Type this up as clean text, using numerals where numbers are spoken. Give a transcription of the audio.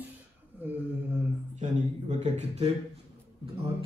Yani weke kitêb.